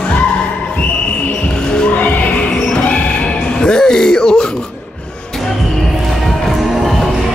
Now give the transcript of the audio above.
Hey! Oh.